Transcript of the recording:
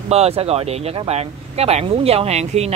Shipper sẽ gọi điện cho các bạn. Các bạn muốn giao hàng khi nào?